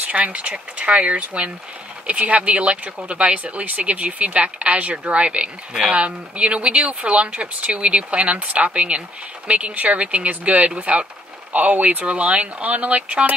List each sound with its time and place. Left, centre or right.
0.0 s speech: right